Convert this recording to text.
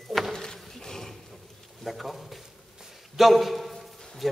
D'accord? Donc, viens.